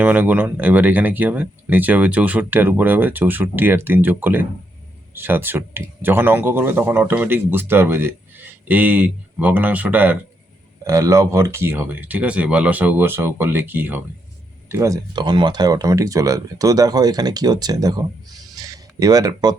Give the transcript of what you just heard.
মানে গুণন। এবার এখানে কি হবে? নিচে হবে 64 আর উপরে হবে 64 আর 3 যোগ করলে 67। যখন অঙ্ক করবে তখন অটোমেটিক বুঝতে পারবে যে এই ভগ্নাংশটার লব হর কী হবে, ঠিক আছে, বা লসাগু গসাগু করলে কী হবে, ঠিক আছে, তখন মাথায় অটোমেটিক চলে আসবে। তো দেখো এখানে কি হচ্ছে, দেখো এবার।